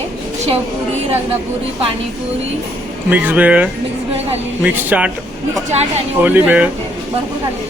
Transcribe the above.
Sev puri, ragda puri, panipuri, mix भेळ. Mix भेळ खाल्ली. Mix chaat. Mix chaat आणि ओली भेळ. भरपूर खाल्ली.